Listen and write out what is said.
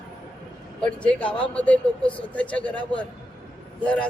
पण जे गावामध्ये लोक स्वतःच्या घरावर घर.